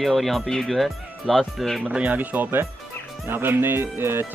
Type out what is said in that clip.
और यहाँ पे ये जो है लास्ट मतलब यहाँ की शॉप है। यहाँ पे हमने।